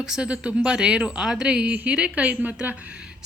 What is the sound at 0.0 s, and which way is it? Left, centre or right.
Speech, centre.